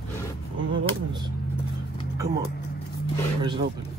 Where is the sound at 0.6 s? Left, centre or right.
Right.